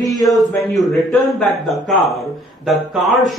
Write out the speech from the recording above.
Years when you return back the car, the car